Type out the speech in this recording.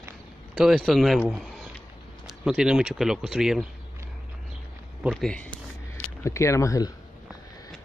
Todo esto es nuevo. No tiene mucho que lo construyeron. Porque aquí era más el